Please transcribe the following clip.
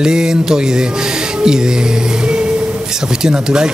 Talento y de esa cuestión natural.